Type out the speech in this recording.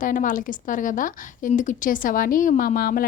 అయినా వాళ్ళకి ఇస్తారు కదా, ఎందుకు ఇచ్చేసావా అని మా మామలు.